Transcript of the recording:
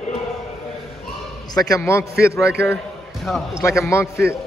It's like a monk fit right here. It's like a monk fit.